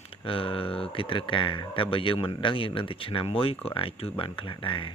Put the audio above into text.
គេត្រូវការតែបើយើងមិនដឹងយើងដឹងតែឆ្នាំមួយក៏អាចជួយបានខ្លះដែរ។